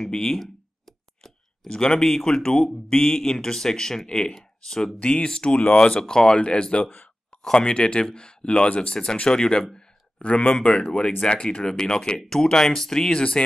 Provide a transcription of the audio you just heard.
B is going to be equal to B intersection A. So these two laws are called as the commutative laws of sets. I'm sure you'd have remembered what exactly it would have been. Okay, 2 times 3 is the same.